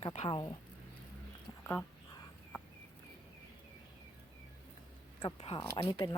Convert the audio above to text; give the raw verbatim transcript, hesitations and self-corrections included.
กะเพรา แล้วก็ กะเพราอันนี้เป็น